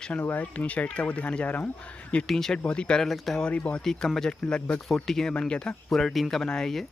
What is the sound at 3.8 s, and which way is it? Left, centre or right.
Speech, centre.